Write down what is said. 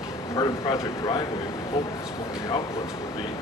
Part of Project Driveway, we hope is one of the outputs will be